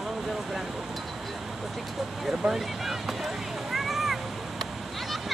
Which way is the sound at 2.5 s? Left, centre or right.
Centre.